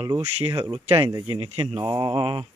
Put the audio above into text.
Lub sij hawm lub caij ntawd ces nws thiaj hnov.